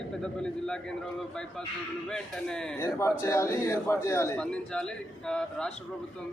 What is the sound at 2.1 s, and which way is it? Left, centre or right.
A man's voice, centre.